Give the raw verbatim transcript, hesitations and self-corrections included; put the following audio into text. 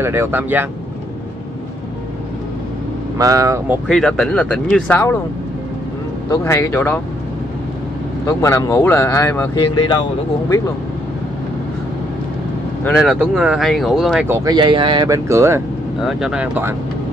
Là đèo Tam Giang. Mà một khi đã tỉnh là tỉnh như sáo luôn. Tuấn hay cái chỗ đó. Tuấn mà nằm ngủ là ai mà khiêng đi đâu Tuấn cũng không biết luôn. Nên là Tuấn hay ngủ, Tuấn hay cột cái dây hai bên cửa đó, cho nó an toàn.